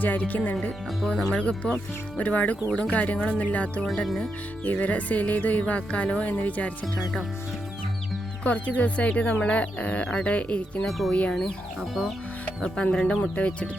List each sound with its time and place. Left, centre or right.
0.0 s speech: left
1.0 s speech: centre
3.9 s speech: centre
4.6 s speech: left
8.4 s speech: left
10.8 s speech: centre
11.1 s speech: centre
11.8 s speech: centre
12.6 s speech: centre